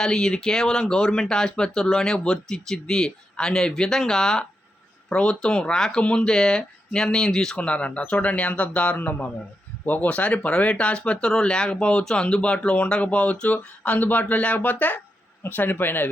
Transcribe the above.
ఇది కేవలం గవర్నమెంట్ ఆసుపత్రుల్లోనే వర్తించిద్ది అనే విధంగా ప్రభుత్వం రాకముందే నిర్ణయం తీసుకున్నారంట. చూడండి ఎంత దారుణం. ఒక్కోసారి ప్రైవేట్ ఆసుపత్రిలో లేకపోవచ్చు, అందుబాటులో ఉండకపోవచ్చు, అందుబాటులో లేకపోతే చనిపోయిన.